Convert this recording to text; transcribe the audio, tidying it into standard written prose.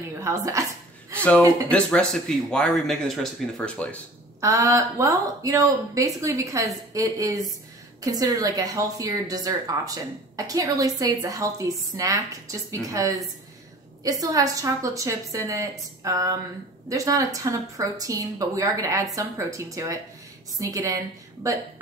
You. How's that? So this recipe, why are we making this recipe in the first place? Well, you know, basically because it is considered like a healthier dessert option. I can't really say it's a healthy snack just because it still has chocolate chips in it. There's not a ton of protein, but we are going to add some protein to it, sneak it in. But